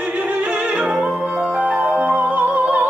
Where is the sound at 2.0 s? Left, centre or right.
Right.